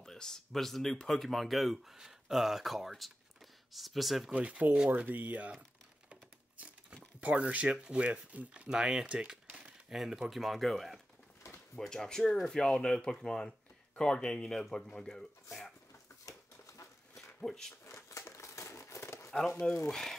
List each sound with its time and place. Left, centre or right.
0.0 s speech: centre
4.3 s speech: right
7.2 s speech: right
9.6 s speech: centre
16.3 s a sound: left
17.4 s speech: centre
17.8 s crumpling: left
19.9 s speech: centre